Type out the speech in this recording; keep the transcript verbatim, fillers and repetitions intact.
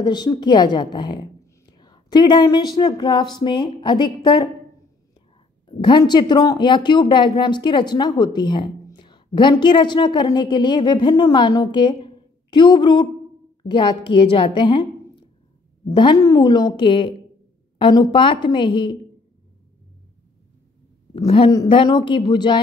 प्रदर्शन किया जाता है। Three dimensional graphs में अधिकतर घन चित्रों या क्यूब डायग्राम्स की रचना होती है। घन की रचना करने के लिए विभिन्न मानों के क्यूब रूट ज्ञात किए जाते हैं। धन मूलों के अनुपात में ही घन धनों की भुजाएं।